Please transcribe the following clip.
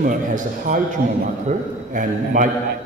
Has a high tumor marker and might